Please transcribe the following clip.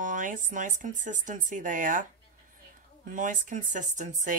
Nice, nice consistency there. Nice consistency.